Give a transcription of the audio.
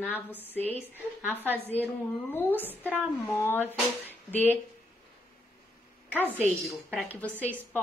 Vocês a fazer um lustramóvel de caseiro, para que vocês